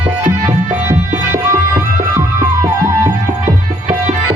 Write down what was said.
(no speech)